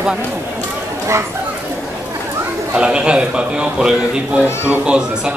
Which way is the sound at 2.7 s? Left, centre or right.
Centre.